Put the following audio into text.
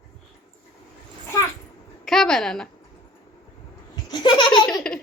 खा. खा बनाना.